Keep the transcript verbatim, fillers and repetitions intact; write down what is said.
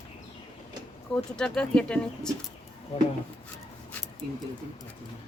কচুটাকে কেটে নিচ্ছি। তিন কিলো তিন পাঁচ।